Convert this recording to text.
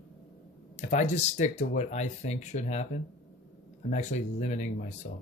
If I just stick to what I think should happen, I'm actually limiting myself.